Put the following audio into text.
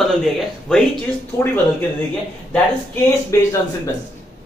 बदल दिया गया, वही चीज थोड़ी बदल के दे दी गई, that is case based unseen passage.